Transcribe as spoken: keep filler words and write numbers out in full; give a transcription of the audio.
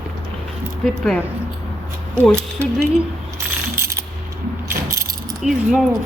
Тепер ось сюди. І знову.